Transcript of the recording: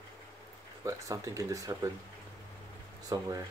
But something can just happen somewhere.